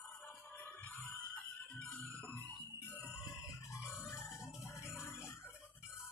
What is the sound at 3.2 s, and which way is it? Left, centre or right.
Music, left.